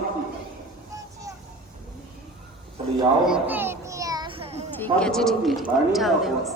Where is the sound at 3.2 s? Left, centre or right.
Centre; by 4.6 s right.